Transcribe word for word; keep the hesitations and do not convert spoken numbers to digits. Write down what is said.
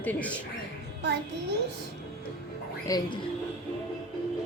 তিরিশ। পঁয়ত্রিশ। এই যে।